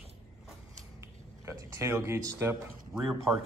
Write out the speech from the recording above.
Got the tailgate step, rear parking.